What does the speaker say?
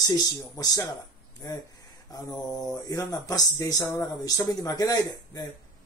精神を持ちながら、ね、いろんなバス、電車の中の人目に負けないで、ね。